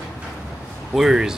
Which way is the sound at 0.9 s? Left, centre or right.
Centre.